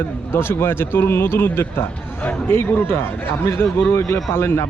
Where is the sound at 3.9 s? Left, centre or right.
Left.